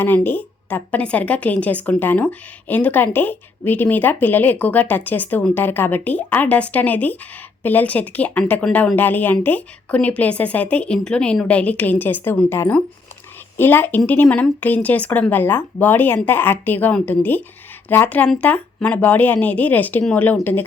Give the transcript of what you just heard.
అండి, తప్పనిసరిగా క్లీన్ చేసుకుంటాను. ఎందుకంటే వీటి మీద పిల్లలు ఎక్కువగా టచ్ చేస్తూ ఉంటారు కాబట్టి ఆ డస్ట్ అనేది పిల్లల చేతికి అంటకుండా ఉండాలి అంటే కొన్ని ప్లేసెస్ అయితే ఇంట్లో నేను డైలీ క్లీన్ చేస్తూ ఉంటాను. ఇలా ఇంటిని మనం క్లీన్ చేసుకోవడం వల్ల బాడీ అంతా యాక్టివ్గా ఉంటుంది. రాత్రంతా మన బాడీ అనేది రెస్టింగ్ మోడ్లో ఉంటుంది.